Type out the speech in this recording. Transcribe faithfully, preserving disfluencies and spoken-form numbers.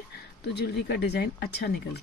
तो ज्वेलरी का डिज़ाइन अच्छा निकल।